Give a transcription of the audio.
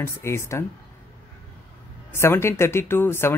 Eastern. 1730 to